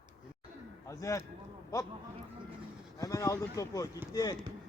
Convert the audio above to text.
Hazır. Hop. Hemen aldın topu. Gitti.